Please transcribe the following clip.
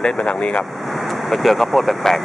เล่นมาทางนี้ครับ ไปเจอข้าวโพดแปลกๆ